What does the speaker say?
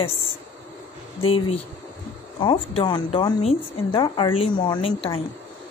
Yes, Devi of dawn. Dawn means in the early morning time.